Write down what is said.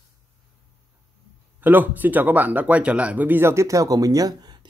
Hello, xin chào các bạn đã quay trở lại với video tiếp theo của mình nhé.